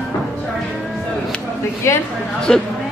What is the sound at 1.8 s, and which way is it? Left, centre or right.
Speech, left.